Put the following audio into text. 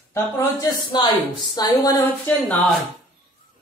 তারপর হচ্ছে স্নায়ু। স্নায়ু মানে হচ্ছে নার্ভ।